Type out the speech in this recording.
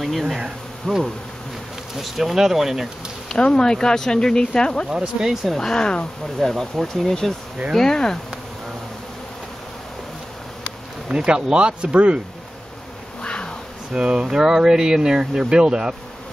In there. Oh, there's still another one in there. Oh my gosh, underneath that one? A lot of space in it. Wow. What is that, about 14 inches? Yeah. And they've got lots of brood. Wow. So they're already in their build-up.